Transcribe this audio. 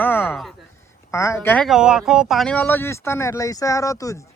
હા, કહે કે આખો પાણી વાળો જ વિસ્તાર ને, એટલે ઈસે હારો હતું જ.